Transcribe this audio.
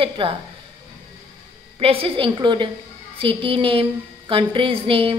Places include city name, country's name.